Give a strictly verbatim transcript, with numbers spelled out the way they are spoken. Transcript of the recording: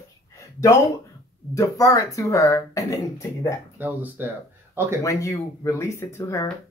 Don't defer it to her and then take it back. That was a stab. Okay. When you release it to her,